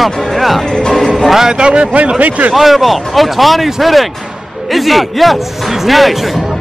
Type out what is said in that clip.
Yeah. I thought we were playing the Patriots. Fireball. Ohtani's hitting. Is he? Yes. He's nice.